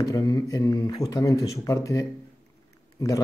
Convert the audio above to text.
Justamente en su parte de